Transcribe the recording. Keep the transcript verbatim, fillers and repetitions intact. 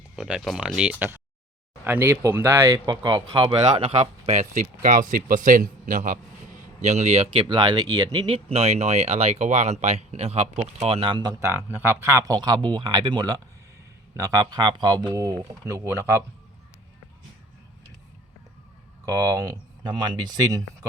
ก็ได้ประมาณนี้นะครับ อันนี้ผมได้ประกอบเข้าไปแล้วนะครับ แปดสิบ-เก้าสิบเปอร์เซ็นต์ นะครับ ยังเหลือเก็บรายละเอียดนิดๆหน่อยๆอะไรก็ว่ากันไปนะครับ พวกท่อน้ำต่างๆนะครับคราบของคาบูหายไปหมดแล้ว นะครับคราบคาบูดูนะครับ กองน้ำมันเบนซินก็